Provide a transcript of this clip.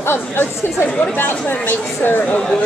I was just going to say, what about her makes her a